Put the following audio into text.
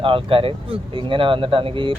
ആൾക്കാർ ഇങ്ങനെ വന്നിട്ടാണെങ്കിൽ.